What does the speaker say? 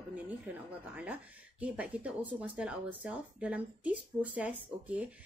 Benda ni kerana Allah Ta'ala. Okay, but kita also must tell ourselves dalam this process, okay.